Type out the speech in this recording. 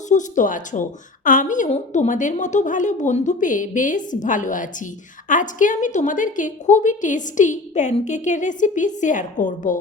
সুস্থ আছো। আমিও তোমাদের মতো ভালো বন্ধু পেয়ে বেশ ভালো আছি। আজকে আমি তোমাদেরকে খুবই টেস্টি প্যানকেকের রেসিপি শেয়ার করব।